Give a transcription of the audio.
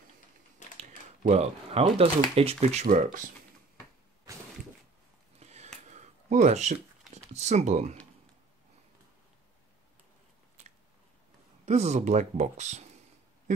Well, how does an Hbridge works? Well, that's simple. This is a black box.